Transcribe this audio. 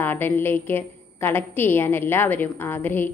ഗാർഡനിലേക്ക് collect ചെയ്യാൻ എല്ലാവരും ആഗ്രഹിക്കും.